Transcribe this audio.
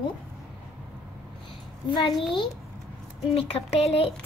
ואני מקפלת.